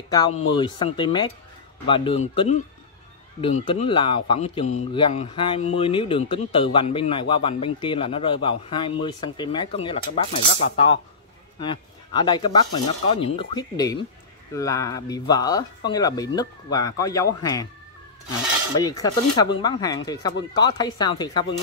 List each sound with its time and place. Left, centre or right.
0.1 s a man's voice: centre
3.6 s a man's voice: centre
18.8 s a man's voice: centre